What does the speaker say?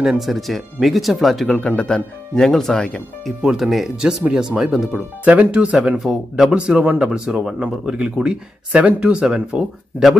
അനുസരിച്ച് മികച്ച ഫ്ളാറ്റുകൾ കണ്ടെത്താൻ ഞങ്ങൾ സഹായിക്കാം. ഇപ്പോൾ തന്നെ ജസ് മീഡിയാസുമായി ബന്ധപ്പെടൂ. 7274001001 നമ്പർ ഒരിക്കൽ കൂടി 7274.